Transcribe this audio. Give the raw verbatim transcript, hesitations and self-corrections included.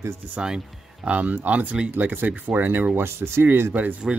This design. Um, honestly, like I said before, I never watched the series, but it's really